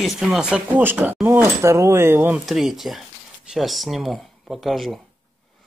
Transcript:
Есть у нас окошко, ну а второе, и вон третье. Сейчас сниму, покажу.